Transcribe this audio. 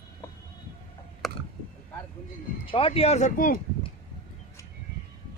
Short యార్ సర్పు.